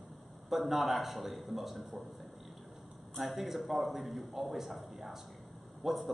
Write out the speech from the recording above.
but not actually the most important thing that you do. And I think as a product leader, you always have to be asking, what's the